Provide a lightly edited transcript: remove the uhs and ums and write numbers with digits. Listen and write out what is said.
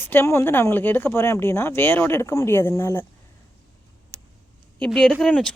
Stem வந்து நான் உங்களுக்கு எடுக்க போகிறேன் அப்படின்னா வேரோடு எடுக்க முடியாது என்னால். இப்படி எடுக்கிறேன்னு வச்சுக்கோங்க.